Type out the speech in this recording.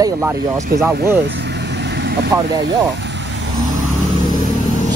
A lot of y'all, because I was a part of that y'all.